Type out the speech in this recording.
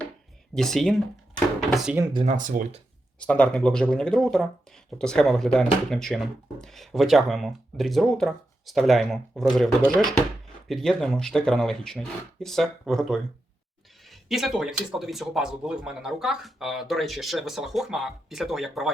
DC-in, DC-in 12 вольт. Стандартний блок живлення від роутера, тобто схема виглядає наступним чином. Витягуємо дріт з роутера, вставляємо в розрив ДБЖшку, під'єднуємо штекер аналогічний. І все, ви готові. Після того, як всі складові цього пазлу були в мене на руках, до речі, ще весела хохма, після того, як провайдер